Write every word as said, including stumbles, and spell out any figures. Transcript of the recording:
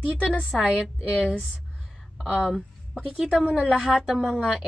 Dito na site is, um, makikita mo na lahat ng mga